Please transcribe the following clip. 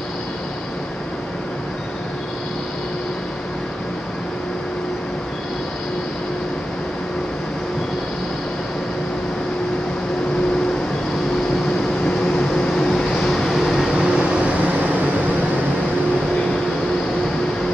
(no speech)